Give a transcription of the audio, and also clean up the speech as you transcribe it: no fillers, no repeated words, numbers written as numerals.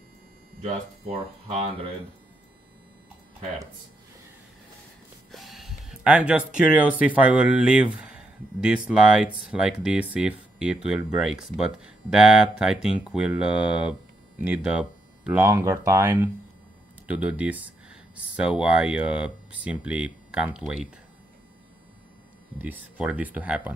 Just 400 hertz. I'm just curious if I will leave these lights like this, if it will break, but that I think will need a longer time to do this, so I simply can't wait for this to happen.